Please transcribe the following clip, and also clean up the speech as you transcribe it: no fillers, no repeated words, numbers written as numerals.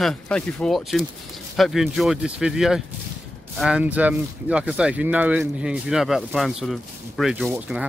Thank you for watching. Hope you enjoyed this video. And like I say, if you know anything, if you know about the plans for the bridge or what's going to happen.